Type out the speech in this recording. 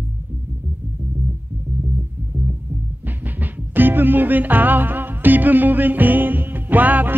People moving out, people moving in. Why?